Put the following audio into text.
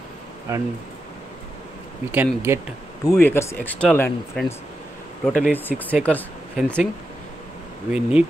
And we can get 2 acres extra land, friends. Totally 6 acres fencing. We need.